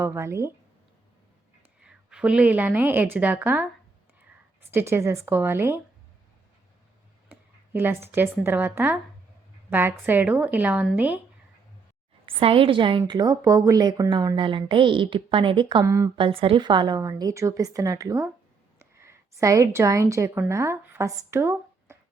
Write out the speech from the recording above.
అవ్వాలి. ఫుల్ ఇలానే ఎడ్జ్ దాకా స్టిచ్ చేసేసుకోవాలి. ఇలా స్టిచ్ చేసిన తర్వాత బ్యాక్ సైడు ఇలా ఉంది. సైడ్ జాయింట్లో పోగులు లేకుండా ఉండాలంటే ఈ టిప్ అనేది కంపల్సరీ ఫాలో అవ్వండి. చూపిస్తున్నట్లు సైడ్ జాయింట్ చేయకుండా ఫస్ట్.